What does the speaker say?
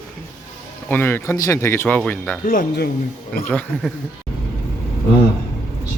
오늘 컨디션 되게 좋아 보인다. 별로 안 좋아 오늘. 안 좋아? 아.